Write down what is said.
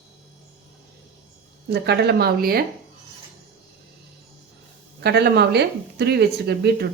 இந்த கடலை மாவுலேயே துருவி வச்சுருக்க பீட்ரூட்.